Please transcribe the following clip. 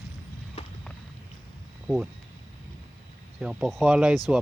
พู้น เสียงปลาค่อไล่สวบ